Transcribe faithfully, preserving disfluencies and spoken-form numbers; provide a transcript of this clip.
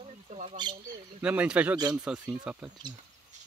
Você lavar a mão dele. Não, mas a gente vai jogando só assim, só pra tirar.